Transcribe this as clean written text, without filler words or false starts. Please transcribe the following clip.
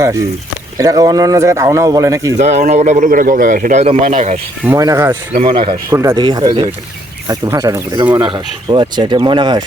এটাকে অন্য অন্য জায়গায় আওনাও বলে নাকি? যা অনা বলে বলে এটা গদা ঘাস, এটা হয়তো ময়না ঘাস। ময়না ঘাস। এটা ময়না ঘাস। কোনটা দেখি হাতে? এই যে এটা। একটু ভাষার উপরে। এটা ময়না ঘাস। ও আচ্ছা, এটা ময়না ঘাস।